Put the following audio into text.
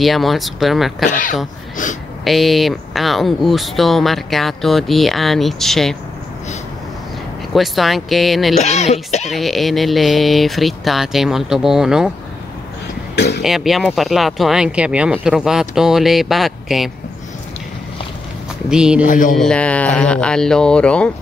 Andiamo al supermercato e ha un gusto marcato di anice. Questo anche nelle minestre e nelle frittate è molto buono. E abbiamo parlato anche, abbiamo trovato le bacche di alloro.